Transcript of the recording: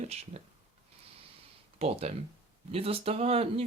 Potem nie dostawałem, nie.